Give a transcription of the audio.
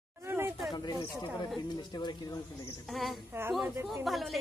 আপনাদের এখানে স্টে করে 3 দিন স্টে করে কীরকম কি লেগেছে? হ্যাঁ, খুব খুব ভালো।